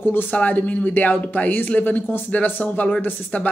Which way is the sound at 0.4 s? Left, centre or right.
Left.